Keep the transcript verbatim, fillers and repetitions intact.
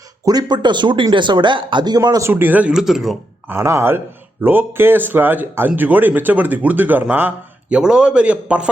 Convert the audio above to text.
குறிப்பிட்ட ஷூட்டிங் டேஸை விட அதிகமான ஷூட்டிங் டேஸ் இழுத்துருக்கணும். ஆனால் லோகேஷ் ராஜ் அஞ்சு கோடி மிச்சப்படுத்தி கொடுத்துருக்காருன்னா எவ்வளோ பெரிய பர்ஃபெக்ட்.